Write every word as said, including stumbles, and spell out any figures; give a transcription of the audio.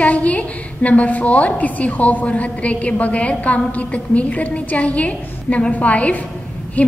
चाहिए। Number four, किसी खौफ और ख़तरे के बगैर काम की तकमील करनी चाहिए। Number five.